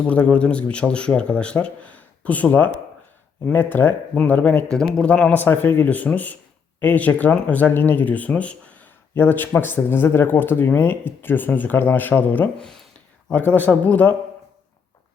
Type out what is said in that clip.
Burada gördüğünüz gibi çalışıyor arkadaşlar. Pusula, metre, bunları ben ekledim. Buradan ana sayfaya geliyorsunuz. Edge ekran özelliğine giriyorsunuz. Ya da çıkmak istediğinizde direkt orta düğmeyi ittiriyorsunuz yukarıdan aşağı doğru. Arkadaşlar, burada